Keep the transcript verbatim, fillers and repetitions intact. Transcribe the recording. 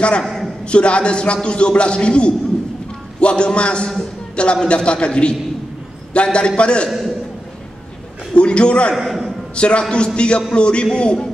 Sekarang sudah ada seratus dua belas ribu warga emas telah mendaftarkan diri, dan daripada unjuran seratus tiga puluh ribu.